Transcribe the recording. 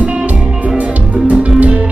(no speech)